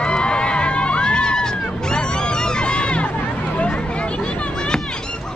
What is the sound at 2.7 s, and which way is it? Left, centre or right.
Crowd, left.